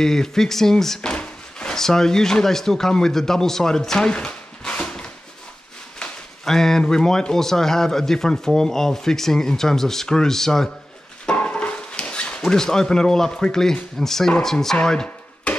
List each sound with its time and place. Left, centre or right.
0.0 s speech: centre
1.0 s drawer open or close: left
1.8 s speech: centre
6.4 s speech: centre
11.3 s a sound: left; by 13.7 s centre
13.9 s speech: centre
14.8 s a sound: left